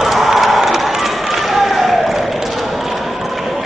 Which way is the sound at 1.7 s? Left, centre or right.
Centre.